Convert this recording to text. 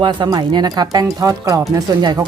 ว่าสมัยเนี่ยนะคะแป้งทอดกรอบเนี่ยส่วนใหญ่เขา